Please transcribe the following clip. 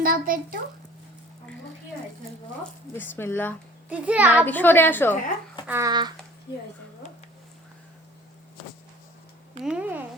দাও তো একটু। বিসমিল্লাহ। দিদি। না, এদিক সরে আসো। আহ। হুম।